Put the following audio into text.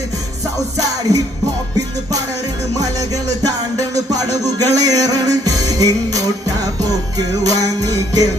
South side hip hop ഇന്ന് പടരണ്, മലകള് താണ്ടണ്, പടവുകളേറണ്. എങ്ങോട്ടാ പോക്ക് വാങ്ങി.